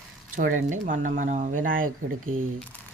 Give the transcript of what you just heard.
చూడండి, మొన్న మనం వినాయకుడికి